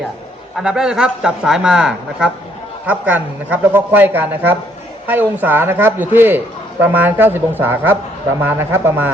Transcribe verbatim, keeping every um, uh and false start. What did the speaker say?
อันดับแรกนะครับจับสายมานะครับ ทับกันนะครับ แล้วก็ไขว้กันนะครับ ให้องศานะครับอยู่ที่ประมาณ เก้าสิบ องศาครับ ประมาณนะครับประมาณ